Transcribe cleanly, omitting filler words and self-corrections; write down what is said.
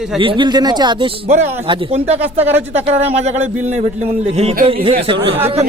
वीज बिल देण्याचे आदेश. बरं, कोणत्या कास्तकाराची तक्रार आहे माझ्याकडे बिल नाही भेटली म्हणून लेखी? हे इथे हे.